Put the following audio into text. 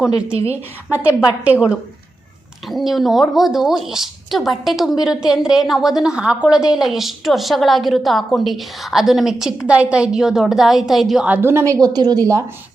ಕೊಂಡಿರ್ತೀವಿ. ಮತ್ತು ಬಟ್ಟೆಗಳು ನೀವು ನೋಡ್ಬೋದು, ಎಷ್ಟು ಬಟ್ಟೆ ತುಂಬಿರುತ್ತೆ ಅಂದರೆ ನಾವು ಅದನ್ನು ಹಾಕ್ಕೊಳ್ಳೋದೇ ಇಲ್ಲ. ಎಷ್ಟು ವರ್ಷಗಳಾಗಿರುತ್ತೋ ಹಾಕ್ಕೊಂಡು. ಅದು ನಮಗೆ ಚಿಕ್ಕದಾಯ್ತಾ ಇದೆಯೋ ದೊಡ್ಡದಾಯ್ತಾ ಇದೆಯೋ ಅದು ನಮಗೆ ಗೊತ್ತಿರೋದಿಲ್ಲ.